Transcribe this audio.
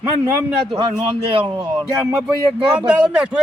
મારું નામ ના તો. હા, નોમ દે. કે આમાં ભાઈ એક નોમ દે, મેઠું.